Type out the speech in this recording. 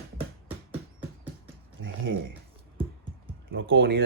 นี่ โลโก้นี้